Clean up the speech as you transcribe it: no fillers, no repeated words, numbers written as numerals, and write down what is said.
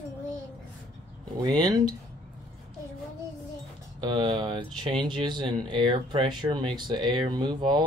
Wind? Wind? What is it? Changes in air pressure makes the air move all